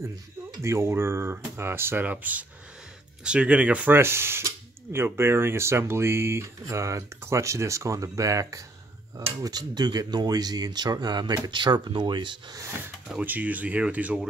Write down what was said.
In the older setups. So you're getting a fresh, bearing assembly, clutch disc on the back, which do get noisy and make a chirp noise, which you usually hear with these older